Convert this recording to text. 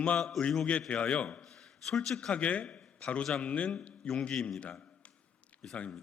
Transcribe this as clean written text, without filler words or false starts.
의혹에 대하여 솔직하게 바로잡는 용기입니다. 이상입니다.